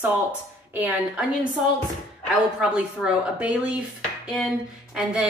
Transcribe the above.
Salt and onion salt. I will probably throw a bay leaf in, and then